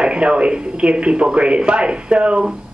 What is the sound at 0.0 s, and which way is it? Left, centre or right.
A woman's voice, right.